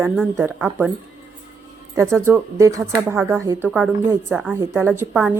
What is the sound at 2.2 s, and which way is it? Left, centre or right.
Speech, centre.